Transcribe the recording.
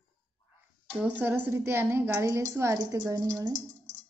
તો સરસ રીતે આને ગાળી લેશું આ રીતે ગળણી વડે.